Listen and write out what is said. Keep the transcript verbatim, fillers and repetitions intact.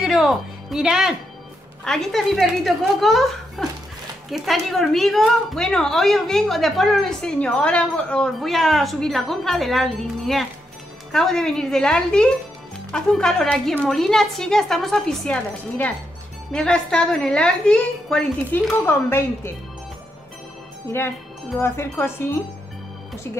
Mirad, aquí está mi perrito Coco, que está aquí conmigo. Bueno, hoy os vengo, después os lo enseño. Ahora os voy a subir la compra del Aldi. Mirad, acabo de venir del Aldi. Hace un calor aquí en Molina, chicas, estamos asfixiadas. Mirad, me he gastado en el Aldi cuarenta y cinco con veinte. Mirad, lo acerco así, por si